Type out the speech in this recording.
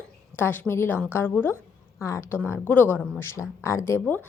কাশ্মীরি লঙ্কার গুঁড়ো আর তোমার গুঁড়ো গরম মশলা, আর দেবো।